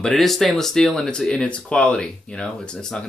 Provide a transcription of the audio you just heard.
But it is stainless steel, and it's quality. You know, it's not going